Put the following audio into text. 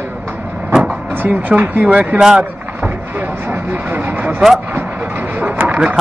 Team Chunky working hard. What's that? The